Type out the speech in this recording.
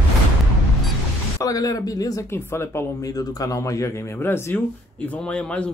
Fala galera, beleza? Quem fala é Paulo Almeida do canal Magia Gamer Brasil e vamos aí a mais um